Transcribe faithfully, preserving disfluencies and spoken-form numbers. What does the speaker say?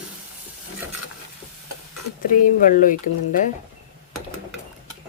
ഇത്രയും വെള്ളം ഒഴിക്കുന്നുണ്ട്.